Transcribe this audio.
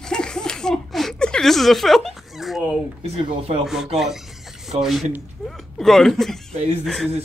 This is a fail. Whoa. This is gonna go a fail. Go on. Go on, you can. Go on. Mate, this is.